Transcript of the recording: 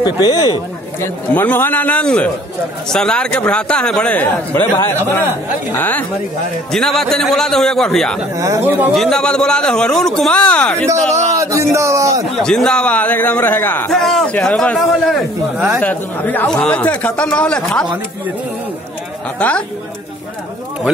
PP Manmohan आनंद सरदार के भ्राता हैं, बड़े बड़े भाई हैं। जिंदाबाद तनी बोला दो एक बार भैया, जिंदाबाद बोला दो। अरुण कुमार जिंदाबाद जिंदाबाद जिंदाबाद एकदम रहेगा। हाँ। खत्म ना होले, खा। आता।